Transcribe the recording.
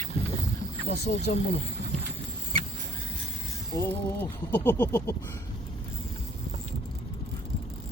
Nasıl alacağım bunu? Oo.